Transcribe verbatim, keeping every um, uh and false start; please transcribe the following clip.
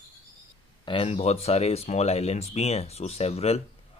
And बहुत सारे small islands भी हैं, सो सेवरल।